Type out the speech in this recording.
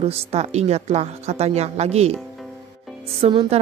Dusta, ingatlah, katanya lagi. Sementara